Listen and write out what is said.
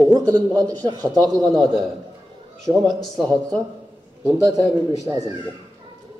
توغرا قىلىنمىغان ئىشنى خاتا قىلغان ئادەم. شۇڭا ئىسلاھاتقا بۇنداق تەبىر بېرىش لازىم دېدى.